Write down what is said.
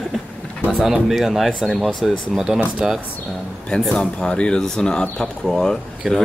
Was auch noch mega nice an dem Hostel ist, immer donnerstags Pensam Party, das ist so eine Art Pub-Crawl. Genau.